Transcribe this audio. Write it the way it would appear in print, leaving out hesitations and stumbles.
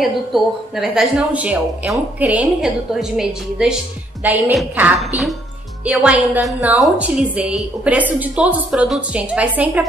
Redutor, na verdade não é um gel, é um creme redutor de medidas da Imecap. Eu ainda não utilizei. O preço de todos os produtos, gente, vai sempre